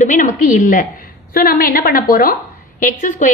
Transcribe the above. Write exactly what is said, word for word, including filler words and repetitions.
நமக்கு இல்லை. ஸோ நம்ம என்ன பண்ண போகிறோம்? X square.